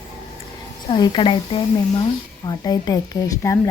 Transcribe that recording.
So ఇక్కడైతే మేము auto అయితే ఎక్కేసినాం.